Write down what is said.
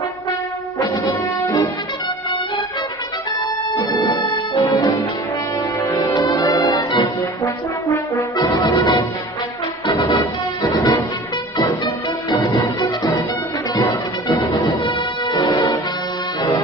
(no speech)